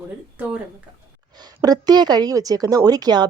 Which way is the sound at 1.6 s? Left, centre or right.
Right.